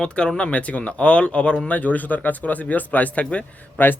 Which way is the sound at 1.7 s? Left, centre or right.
Left.